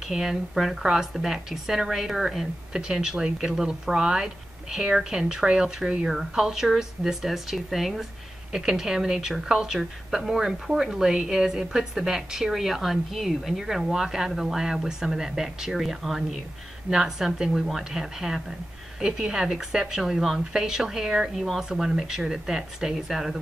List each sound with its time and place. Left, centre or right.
0.1 s speech: centre